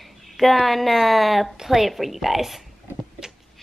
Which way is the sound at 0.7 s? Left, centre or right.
Centre.